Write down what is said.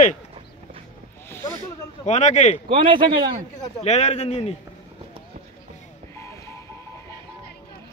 कौन आगे? कौन है संग जाना? ले जा रहे जल्दी।